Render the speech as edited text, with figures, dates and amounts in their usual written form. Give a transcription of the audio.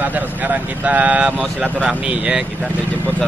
Brother, sekarang kita mau silaturahmi ya, kita dijemput.